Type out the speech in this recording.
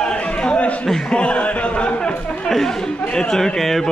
It's okay.